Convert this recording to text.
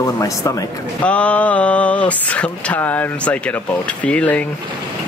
In my stomach. Oh, sometimes I get a boat feeling.